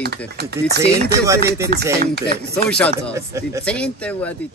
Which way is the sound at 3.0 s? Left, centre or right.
Centre.